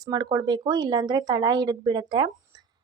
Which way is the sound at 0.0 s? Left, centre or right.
Centre.